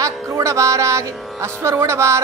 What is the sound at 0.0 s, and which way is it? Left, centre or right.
Music, right.